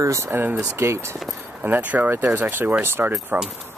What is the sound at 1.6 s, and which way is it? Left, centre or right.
Speech, right.